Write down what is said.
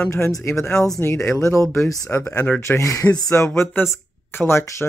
Sometimes even elves need a little boost of energy. So with this collection,